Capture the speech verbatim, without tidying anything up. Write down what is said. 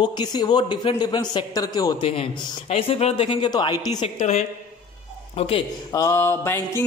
वो किसी वो different different sector के होते हैं। ऐसे फिर देखेंगे तो I T sector है, ओके, बैंकिंग।